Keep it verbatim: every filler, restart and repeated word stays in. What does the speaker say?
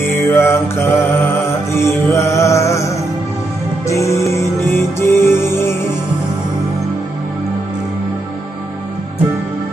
Iranka ira dini di.